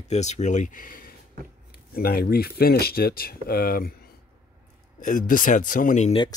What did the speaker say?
This really, and I refinished it. This had so many nicks.